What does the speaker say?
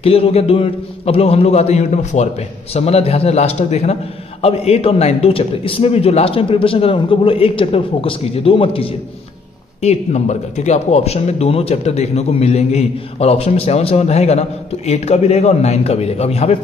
Clear हो गया 2 unit. अब हम लोग आते हैं यूनिट नंबर 4 पे, समझना ध्यान से लास्ट तक देखना। अब 8 और 9 दो चैप्टर, इसमें भी जो last time preparation कर रहे हैं उनको बोलो एक चैप्टर फोकस कीजिए, दो मत कीजिए 8 नंबर का, क्योंकि आपको ऑप्शन में दोनों चैप्टर देखने को मिलेंगे ही, और ऑप्शन में 7 7 रहेगा ना तो 8 का भी रहेगा और 9 का भी रहेगा। अब यहाँ पे।